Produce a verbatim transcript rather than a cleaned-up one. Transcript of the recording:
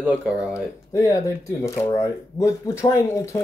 They look alright. Yeah, they do look alright. We're, we're trying alternative.